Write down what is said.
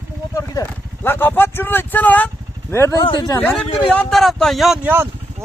Bu motor gider. La kapat şunu da içsene lan. Nereden iteceğim? Benim gibi yan taraftan yan yan.